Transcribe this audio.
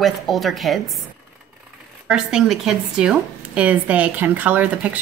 With older kids. First thing the kids do is they can color the picture.